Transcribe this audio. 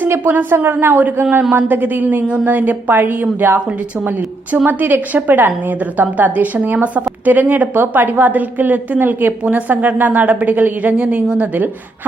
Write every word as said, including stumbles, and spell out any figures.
പുനഃസംഘടനാ ഒരുക്കങ്ങൾ മന്ദഗതിയിൽ നീങ്ങുന്നതിന്റെ പഴിയും രാഹുലിന്റെ ചുമലിൽ ചുമത്തി രക്ഷപ്പെടാൻ നേതൃത്വം. തദ്ദേശ നിയമസഭ തിരഞ്ഞെടുപ്പ് പടിവാതിൽക്കലെത്തി നിൽക്കെ പുനഃസംഘടനാ നടപടികൾ ഇഴഞ്ഞു നീങ്ങുന്നതിൽ.